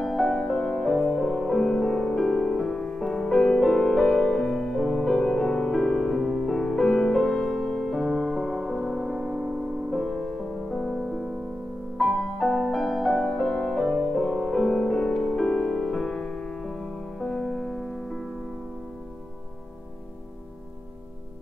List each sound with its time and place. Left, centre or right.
0.0 s music: centre
2.3 s music: centre
9.8 s music: centre